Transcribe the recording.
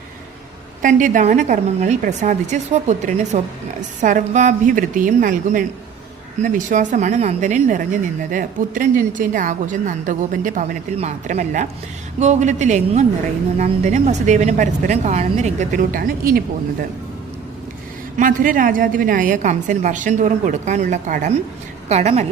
തന്റെ ദാനകർമ്മങ്ങളിൽ പ്രസാദിച്ച് സ്വപുത്രന് സർവാഭിവൃദ്ധിയും നൽകുമെന്ന വിശ്വാസമാണ് നന്ദനിൽ നിറഞ്ഞു നിന്നത്. പുത്രൻ ജനിച്ചതിന്റെ ആഘോഷം നന്ദഗോപന്റെ ഭവനത്തിൽ മാത്രമല്ല, ഗോകുലത്തിലെങ്ങും നിറയുന്നു. നന്ദനും വസുദേവനും പരസ്പരം കാണുന്ന രംഗത്തിലോട്ടാണ് ഇനി പോകുന്നത്. മധുര രാജാധിപനായ കംസൻ വർഷം തോറും കൊടുക്കാനുള്ള കടമല്ല,